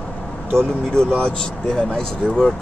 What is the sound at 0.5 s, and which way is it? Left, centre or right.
Speech, centre.